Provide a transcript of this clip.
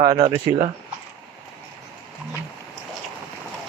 Na rin sila.